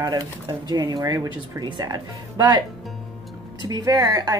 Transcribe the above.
Out of January, which is pretty sad. But to be fair, I